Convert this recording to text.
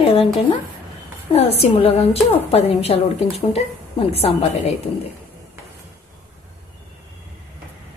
లేదంటే సిమ్లో ఉంచి ఒక 10 నిమిషాలు ఉడికించుకుంటే మనకి సాంబార్ రెడీ అవుతుంది.